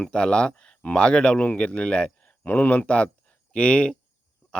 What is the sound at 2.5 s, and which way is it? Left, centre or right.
Speech, left.